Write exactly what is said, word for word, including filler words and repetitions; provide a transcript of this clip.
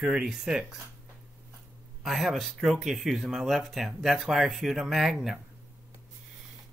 Security six. I have a stroke issues in my left hand. That's why I shoot a Magnum.